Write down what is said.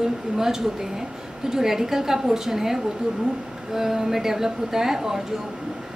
emerge होते हैं तो जो रेडिकल का पोर्शन है वो तो रूट में डेवलप होता है और जो